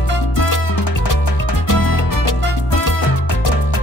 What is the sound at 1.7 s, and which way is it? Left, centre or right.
Music, left.